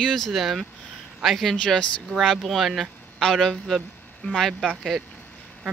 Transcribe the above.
Use them, I can just grab one out of my bucket or